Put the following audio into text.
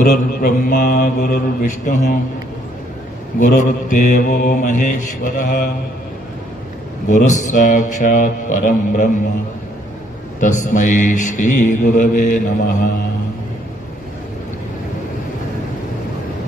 ಗುರುರ್ಬ್ರಹ್ಮ ಗುರುರ್ವಿಷ್ಣುಃ ಗುರುರ್ದೇವೋ ಮಹೇಶ್ವರಃ ಗುರುಃ ಸಾಕ್ಷಾತ್ ಪರಂ ಬ್ರಹ್ಮ ತಸ್ಮೈ ಶ್ರೀ ಗುರವೇ ನಮಃ.